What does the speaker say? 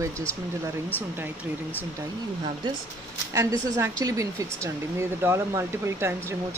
Adjustment ఇలా rings ఉంటాయి, 3 rings ఉంటాయి. You have this and this is actually been fixed అండి. మీరు dollar multiple times remove.